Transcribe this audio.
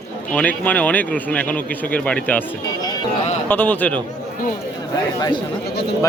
অনেক মানে অনেক রসুন এখনো কৃষকের বাড়িতে আছে। কত বলছে এটা?